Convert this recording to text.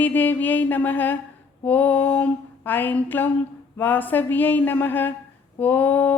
தேவியை நமக. ஓம் ஐம் க்ளம் வாசவியை நமக. ஓம்.